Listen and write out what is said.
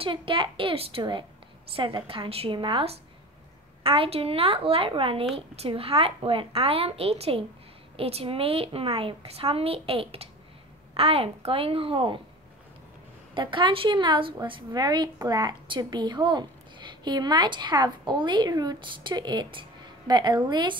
To get used to it, said the Country Mouse. I do not like running too hard when I am eating. It made my tummy ache. I am going home. The Country Mouse was very glad to be home. He might have only roots to eat, but at least